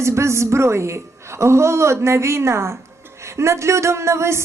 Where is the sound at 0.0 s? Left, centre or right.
Right.